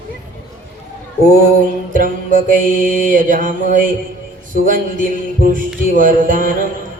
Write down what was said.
ओम त्र्यंबकै यजामहे सुगंधिं पुष्टिवर्धनम्.